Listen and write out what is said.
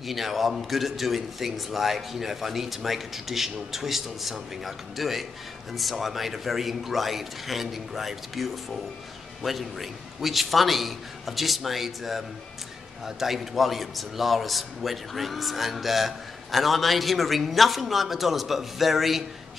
You know, I'm good at doing things like, you know, if I need to make a traditional twist on something, I can do it. And so I made a very engraved, hand-engraved, beautiful wedding ring, which, funny, I've just made David Walliams and Lara's wedding rings, and I made him a ring, nothing like Madonna's, but very